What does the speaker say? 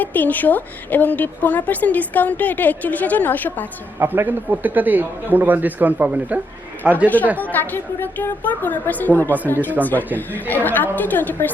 300 এবং 15% ডিসকাউন্টে এটা 41,905। আপনারা কিন্তু প্রত্যেকটাতেই 15% ডিসকাউন্ট পাবেন এটা। আর যেহেতু এটা সকল কাঠের প্রোডাক্টের উপর 15% 15% ডিসকাউন্ট পাচ্ছেন। এবং আপ টু 20।